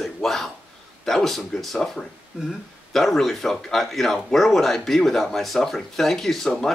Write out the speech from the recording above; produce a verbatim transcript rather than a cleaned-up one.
Wow, that was some good suffering. Mm-hmm. That really felt, I, you know, where would I be without my suffering? Thank you so much.